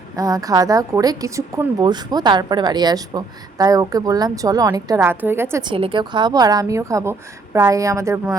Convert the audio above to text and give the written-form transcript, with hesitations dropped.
খাওয়া দাওয়া করে কিছুক্ষণ বসবো, তারপরে বাড়ি আসবো। তাই ওকে বললাম চলো, অনেকটা রাত হয়ে গেছে, ছেলেকেও খাওয়াবো আর আমিও খাবো। প্রায় আমাদের।